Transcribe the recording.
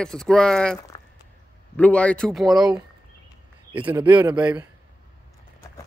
Subscribe. Blue Ice 2.0. It's in the building, baby.